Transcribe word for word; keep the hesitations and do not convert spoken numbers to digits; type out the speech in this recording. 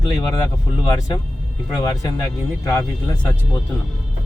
ఇవరిదాకా full వర్షం, ఇప్పుడు వర్షం తగ్గింది, ట్రాఫిక్లో చచ్చిపోతున్నాం.